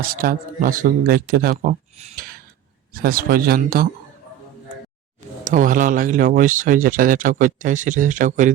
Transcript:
তোমরা শুধু দেখতে থাকো শেষ পর্যন্ত। তো ভালো লাগলে অবশ্যই যেটা যেটা করতে হয় সেটা সেটা করে।